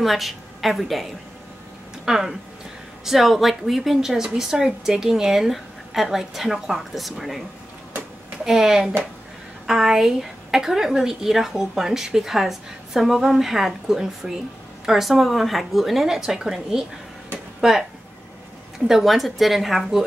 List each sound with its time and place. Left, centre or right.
0.0 s a woman's voice: centre
2.0 s a woman's voice: centre
8.5 s a woman's voice: centre
18.9 s a woman's voice: centre